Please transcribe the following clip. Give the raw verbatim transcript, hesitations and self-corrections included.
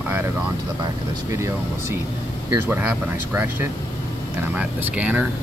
Add it on to the back of this video and we'll see. Here's what happened. I scratched it and I'm at the scanner.